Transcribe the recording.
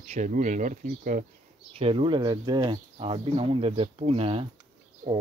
Celulelor, fiindcă celulele de albină unde depune